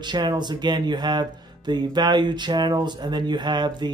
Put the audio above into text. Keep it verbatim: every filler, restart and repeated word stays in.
Channels, again, you have the value channels, and then you have the